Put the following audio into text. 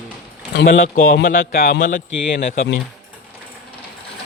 มะละกอมะละกามะละเกนะครับเนี่ย